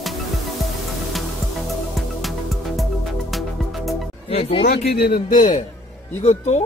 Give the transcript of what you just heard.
예, 노랗게 되는데 이것도.